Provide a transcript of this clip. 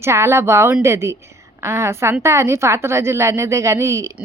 చాలా బాగుండేది. సంత అని పాత రోజుల్లో అనేదే కానీ.